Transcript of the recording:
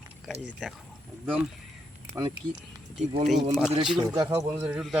Guys দেখো, একদম মানে কি কি বলবো বন্ধুদের, একটু দেখাও বন্ধুদের, একটু।